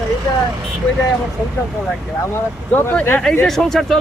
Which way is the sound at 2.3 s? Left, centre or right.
Left.